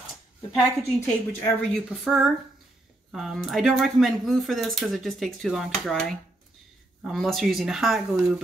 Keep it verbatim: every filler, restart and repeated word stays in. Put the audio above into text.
the packaging tape, whichever you prefer. Um, I don't recommend glue for this because it just takes too long to dry, um, unless you're using a hot glue.